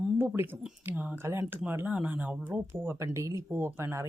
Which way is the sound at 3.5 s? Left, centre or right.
Right.